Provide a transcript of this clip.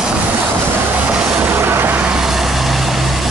(no speech)